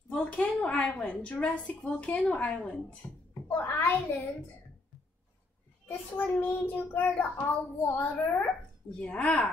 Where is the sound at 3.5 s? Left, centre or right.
Left.